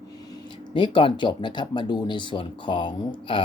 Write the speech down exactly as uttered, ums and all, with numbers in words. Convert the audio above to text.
นี้ก่อนจบนะครับมาดูในส่วนของ